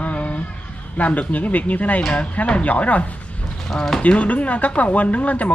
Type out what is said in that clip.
Làm được những cái việc như thế này là khá là giỏi rồi. Chị Hương đứng cất vào quên đứng lên cho mọi.